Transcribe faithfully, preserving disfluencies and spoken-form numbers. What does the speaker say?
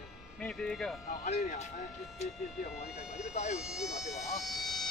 没这个。啊，按呢尔，按这这这这方案解决，你欲搭 A 五十嘛对吧？啊。